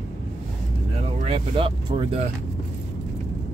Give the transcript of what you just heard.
And that'll wrap it up for the